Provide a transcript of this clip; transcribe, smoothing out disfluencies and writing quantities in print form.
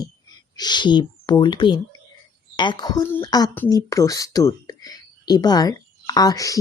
শিব বলবেন, এখন আপনি প্রস্তুত, এবার।